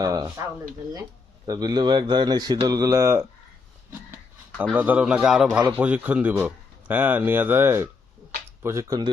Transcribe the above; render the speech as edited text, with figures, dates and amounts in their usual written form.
চাউলের জন্য। তো বিল্লু ভাই ধরেন এই শীতলগুলা আমরা ধরো ওনাকে আরো ভালো প্রশিক্ষণ দিব, হ্যাঁ, নিয়ে যায় প্রশিক্ষণ দিব।